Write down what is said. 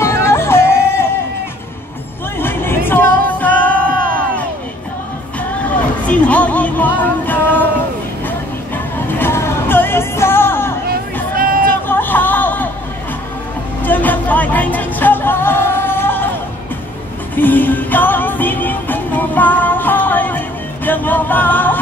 舉起你左手，先可以挽救。舉手，張開口，將一塊掟出窗口。別講笑，等我爆開了，讓我爆。